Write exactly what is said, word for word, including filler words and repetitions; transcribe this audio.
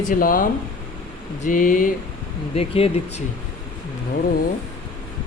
ছিলাম যে দেখিয়ে দিচ্ছি, ধরো।